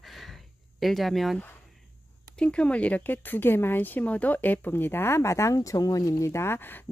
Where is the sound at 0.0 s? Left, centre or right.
Centre.